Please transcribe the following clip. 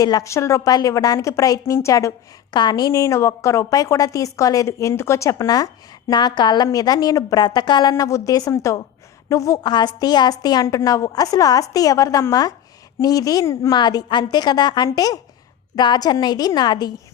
లక్షల రూపాయలు ఇవ్వడానికి ప్రయత్నించాడు. కానీ నేను ఒక్క రూపాయి కూడా తీసుకోలేదు. ఎందుకో చెప్పనా? నా కాళ్ళ మీద నేను బ్రతకాలన్న ఉద్దేశంతో. నువ్వు ఆస్తి ఆస్తి అంటున్నావు, అసలు ఆస్తి ఎవరిదమ్మా? నీది మాది అంతే కదా. అంటే రాజన్నది నాది.